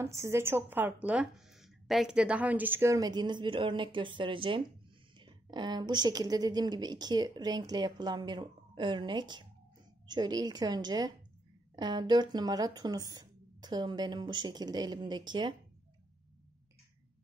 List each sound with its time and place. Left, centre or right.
0.0 s speech: centre